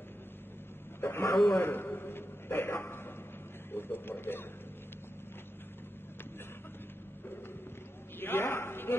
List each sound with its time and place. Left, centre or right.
1.0 s a man's voice: left
8.2 s speech: left